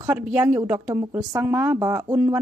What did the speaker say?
Khot biang ïa u Dr. Mukul Sangma ba un wan.